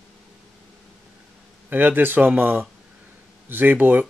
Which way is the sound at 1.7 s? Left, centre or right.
Right.